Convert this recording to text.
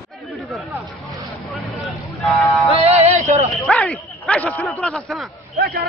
এই, এই, সরো। এই, এই, সরছে না, তোরা সরছে না।